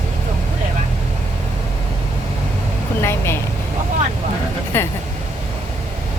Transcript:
ส่งผู้ใดวะ คุณนายแม่ ว่าฮ้อนบ่